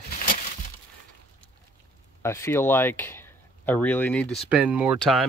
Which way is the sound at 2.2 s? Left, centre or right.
Centre.